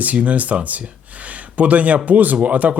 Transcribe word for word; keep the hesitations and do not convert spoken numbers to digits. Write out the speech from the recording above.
Інстанції. Подання позову, а також